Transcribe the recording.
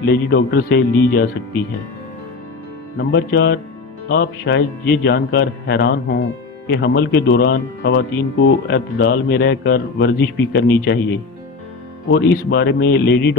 Lady doctor से ली जा सकती है। नंबर 4, आप शायद ये जानकर हैरान हों कि हमल के दौरान ख़वातीन को एतदाल में रहकर वर्जिश भी करनी चाहिए और इस बारे में लेडी।